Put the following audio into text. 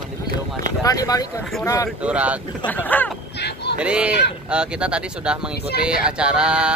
Di video mah. Turag dibalik ke turag. Turag. Jadi kita tadi sudah mengikuti acara.